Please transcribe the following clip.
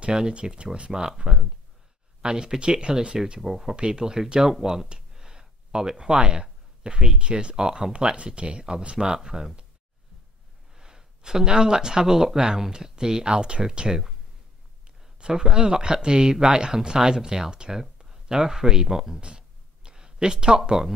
Alternative to a smartphone, and is particularly suitable for people who don't want or require the features or complexity of a smartphone. So now let's have a look round the Alto 2. So if we look at the right hand side of the Alto, there are three buttons. This top button